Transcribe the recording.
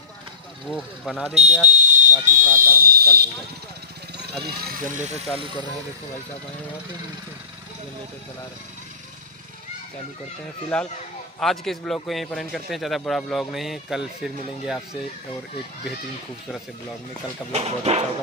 वो बना देंगे आज, बाकी का काम कल होगा। अभी जनरेटर चालू कर रहे हैं, देखो भाई साहब आए हैं वहाँ पे नीचे जनरेटर चला रहे हैं, चालू करते हैं। फिलहाल आज के इस ब्लॉग को यहीं पर एंड करते हैं, ज़्यादा बड़ा ब्लॉग नहीं है। कल फिर मिलेंगे आपसे और एक बेहतरीन खूबसूरत से ब्लॉग में। कल का ब्लॉग बहुत अच्छा होगा।